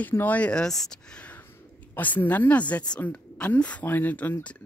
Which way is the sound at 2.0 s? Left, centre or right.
Left.